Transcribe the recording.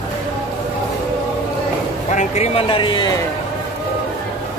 Barang kiriman dari.